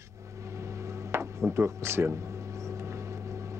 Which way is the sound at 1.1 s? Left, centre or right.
Right.